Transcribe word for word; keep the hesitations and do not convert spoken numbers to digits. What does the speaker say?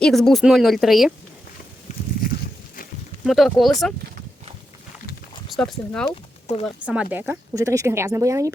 X-Boost нуль нуль три. Мотор колесо. Стоп-сигнал. Повер. Сама дека. Уже трішки грязна, бо я на ній.